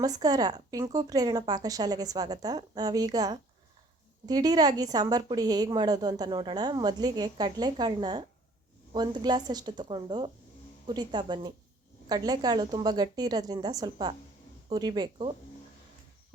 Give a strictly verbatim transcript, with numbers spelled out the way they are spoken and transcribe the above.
ನಮಸ್ಕಾರ, ಪಿಂಕು ಪ್ರೇರಣ ಪಾಕಶಾಲೆಗೆ ಸ್ವಾಗತ. ನಾವೀಗ ದಿಢೀರಾಗಿ ಸಾಂಬಾರು ಪುಡಿ ಹೇಗೆ ಮಾಡೋದು ಅಂತ ನೋಡೋಣ. ಮೊದಲಿಗೆ ಕಡಲೆಕಾಳನ್ನ ಒಂದು ಗ್ಲಾಸಷ್ಟು ತಗೊಂಡು ಹುರಿತಾ ಬನ್ನಿ. ಕಡಲೆಕಾಳು ತುಂಬ ಗಟ್ಟಿ ಇರೋದ್ರಿಂದ ಸ್ವಲ್ಪ ಹುರಿಬೇಕು.